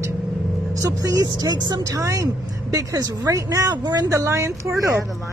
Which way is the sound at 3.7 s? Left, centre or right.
Right.